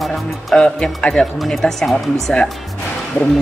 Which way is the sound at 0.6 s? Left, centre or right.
Centre.